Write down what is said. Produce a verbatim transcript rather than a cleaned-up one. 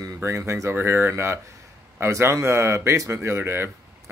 And bringing things over here. And uh, I was down in the basement the other day.